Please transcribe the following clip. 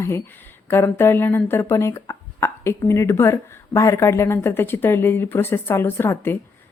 आहे, कारण तळल्यानंतर पण एक मिनिटभर बाहेर काढल्यानंतर त्याची तळलेली प्रोसेस चालूच राहते.